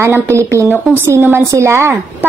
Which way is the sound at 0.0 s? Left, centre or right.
Right.